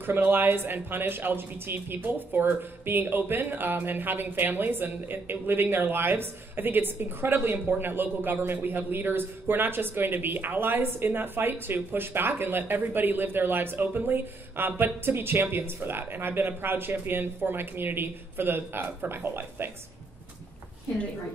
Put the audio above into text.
Criminalize and punish LGBT people for being open and having families and living their lives. I think it's incredibly important at local government we have leaders who are not just going to be allies in that fight to push back and let everybody live their lives openly, but to be champions for that. And I've been a proud champion for my community for my whole life. Thanks. Candidate Wright.